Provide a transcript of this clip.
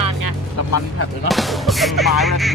ไง แต่มันแผลบเลยเนาะไม้เวลา